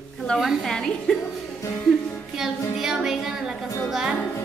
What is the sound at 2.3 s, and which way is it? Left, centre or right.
Child singing, centre.